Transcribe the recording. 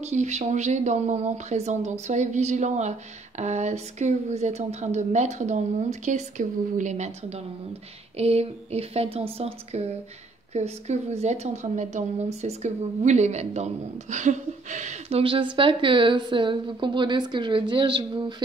Qui changez dans le moment présent. Donc soyez vigilants à ce que vous êtes en train de mettre dans le monde, qu'est-ce que vous voulez mettre dans le monde. Et faites en sorte que ce que vous êtes en train de mettre dans le monde, c'est ce que vous voulez mettre dans le monde. Donc j'espère que vous comprenez ce que je veux dire. Je vous fais